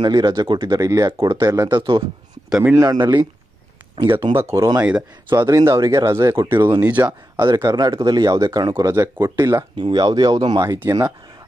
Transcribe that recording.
ರಜೆ ಕೊಟ್ಟಿದ್ದಾರೆ, ಇಲ್ಲಿ ಯಾಕೆ ಕೊಡ್ತಾ ಇಲ್ಲ ಅಂತ. ಸೊ ತಮಿಳುನಾಡಿನಲ್ಲಿ ಈಗ ತುಂಬ ಕೊರೋನಾ ಇದೆ, ಸೊ ಅದರಿಂದ ಅವರಿಗೆ ರಜೆ ಕೊಟ್ಟಿರೋದು ನಿಜ. ಆದರೆ ಕರ್ನಾಟಕದಲ್ಲಿ ಯಾವುದೇ ಕಾರಣಕ್ಕೂ ರಜೆ ಕೊಟ್ಟಿಲ್ಲ. ನೀವು ಯಾವುದೇ ಯಾವುದೋ ಮಾಹಿತಿಯನ್ನು